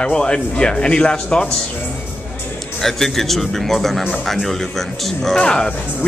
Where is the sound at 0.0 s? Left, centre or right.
Centre.